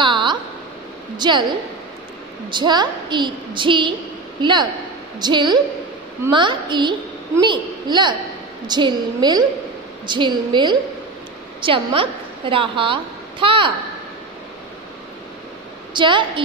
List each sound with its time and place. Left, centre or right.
0.0 s a sound: centre
1.1 s a woman's voice: centre
2.5 s a woman's voice: centre
15.9 s a woman's voice: right